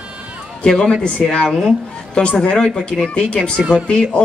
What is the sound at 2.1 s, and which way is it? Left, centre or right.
Speech, left.